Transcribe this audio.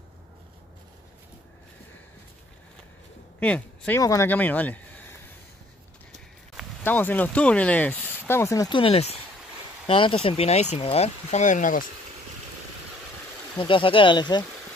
Bien, seguimos con el camino, dale. Estamos en los túneles, estamos en los túneles. No, no, esto es empinadísimo, a ver, déjame ver una cosa. No te vas a caer, Alex, ¿eh?